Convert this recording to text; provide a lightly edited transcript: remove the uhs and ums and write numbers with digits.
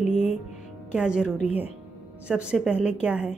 लिए क्या ज़रूरी है, सबसे पहले क्या है?